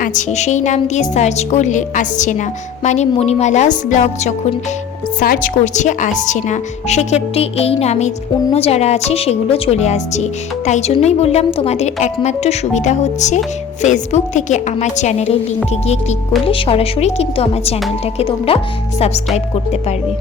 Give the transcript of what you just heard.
আছে সেই নাম দিয়ে সার্চ করলে আসছে না, মানে মণিমালাস ব্লগ যখন সার্চ করছে আসছে না, সেক্ষেত্রে এই নামে অন্য যারা আছে সেগুলো চলে আসছে। তাই জন্যই বললাম তোমাদের একমাত্র সুবিধা হচ্ছে ফেসবুক থেকে আমার চ্যানেলের লিঙ্কে গিয়ে ক্লিক করলে সরাসরি কিন্তু আমার চ্যানেলটাকে তোমরা সাবস্ক্রাইব করতে পারবে।